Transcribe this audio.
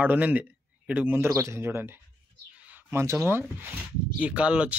ఆడునింది ఇటు ముందరకు వచ్చేసింది చూడండి మంచము. ఈ కాళ్ళు వచ్చి.